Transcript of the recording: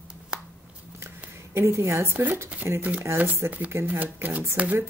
Anything else, Spirit? Anything else that we can help Cancer with?